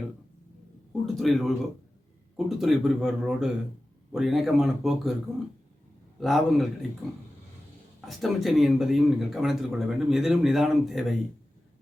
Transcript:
கூட்டுத்தொழில் புரிபவர்களோடு ஒரு இணக்கமான போக்கு இருக்கும். லாபங்கள் கிடைக்கும். அஷ்டமச்சனி என்பதையும் நீங்கள் கவனத்தில் கொள்ள வேண்டும். எதிலும் நிதானம் தேவை.